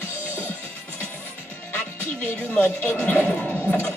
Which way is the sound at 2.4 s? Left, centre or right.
Left.